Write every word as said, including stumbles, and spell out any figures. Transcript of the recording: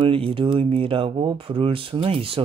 이름이라고 부를 수는 있어.